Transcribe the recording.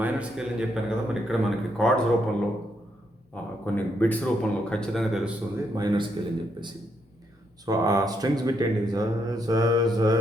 Minor scale అని చెప్పాను కదా, మరి ఇక్కడ మనకి కార్డ్స్ రూపంలో కొన్ని బిట్స్ రూపంలో ఖచ్చితంగా తెలుస్తుంది మైనర్ స్కేల్ అని చెప్పేసి. సో ఆ స్ట్రింగ్స్ బిట్ ఏంటి? స స స.